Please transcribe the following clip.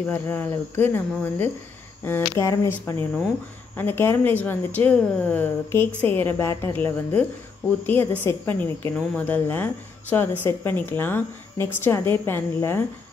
வர்ற அளவுக்கு நம்ம வந்து கேரமலைஸ் பண்ணணும். அந்த கேரமலைஸ் வந்துட்டு கேக் செய்கிற பேட்டரில் வந்து ஊற்றி அதை செட் பண்ணி வைக்கணும் முதல்ல. ஸோ அதை செட் பண்ணிக்கலாம். நெக்ஸ்ட்டு அதே பேனில்.